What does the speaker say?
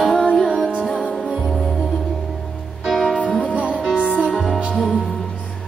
All your time waiting for that second chance.